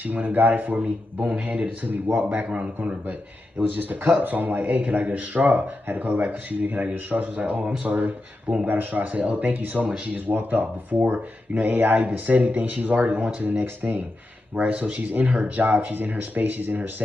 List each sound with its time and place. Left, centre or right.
0.0 s a man's voice: right
13.6 s speech: right
14.5 s a man's voice: right